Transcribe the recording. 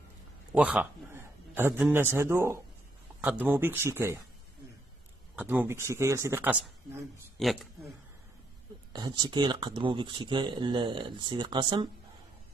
واخا هاد الناس هادو قدموا بك شكاية، قدموا بك شكاية لسيدي قاسم. نعم. ياك؟ هاد الشكاية اللي قدموا بك شكاية لسيدي قاسم.